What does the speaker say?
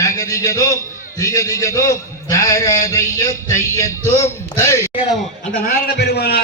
தகதிகதோம் திகதிகதோம் தாராதைய தையத்தோம் தை. அந்த நாராயண பெருமானார்.